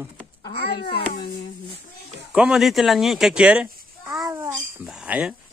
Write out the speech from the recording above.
¿Cómo dice la niña? ¿Qué quiere? Agua. Vaya.